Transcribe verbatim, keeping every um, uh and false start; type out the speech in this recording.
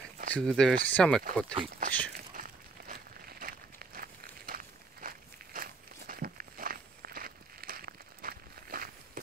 To the summer cottage.